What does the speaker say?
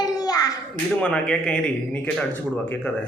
இல்லையா? இருமா, நான் கேட்கேன், இரு. நீ கேட்டால் அடிச்சு போடுவா, கேட்காத.